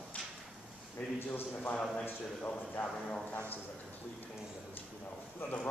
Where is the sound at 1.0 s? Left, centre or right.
Left.